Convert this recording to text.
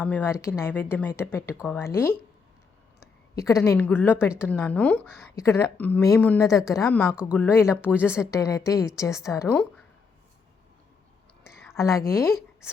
స్వామివారికి నైవేద్యం అయితే పెట్టుకోవాలి. ఇక్కడ నేను గుళ్ళో పెడుతున్నాను. ఇక్కడ మేమున్న దగ్గర మాకు గుళ్ళో ఇలా పూజ సెట్ అయితే ఇచ్చేస్తారు. అలాగే.